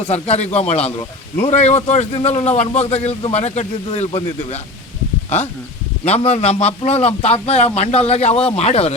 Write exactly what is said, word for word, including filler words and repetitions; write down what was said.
ಸರ್ಕಾರಿ ಗೋಮಾಳ ಅಂದರು. ನೂರೈವತ್ತು ವರ್ಷದಿಂದಲೂ ನಾವು ಅನುಭವದಾಗ ಇಲ್ದು ಮನೆ ಕಟ್ಟಿದ್ದು ಇಲ್ಲಿ ಬಂದಿದ್ದೀವಿ. ಆ? ನಮ್ಮ ನಮ್ಮ ಅಪ್ಪನ ನಮ್ಮ ತಾತನ ಯಾವ ಮಂಡಲ್ನಾಗ ಯಾವಾಗ ಮಾಡ್ಯವ್ರೆ.